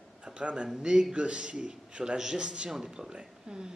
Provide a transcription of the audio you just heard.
Apprendre à négocier sur la gestion des problèmes.